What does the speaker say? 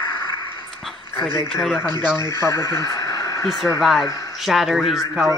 Where they try to hunt down Republicans. He survived. Shattered his pelvis.